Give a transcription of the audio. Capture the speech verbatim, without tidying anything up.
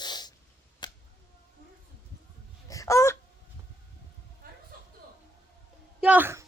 Ah! Ya.